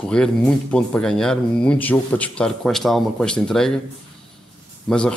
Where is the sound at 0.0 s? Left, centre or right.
Centre.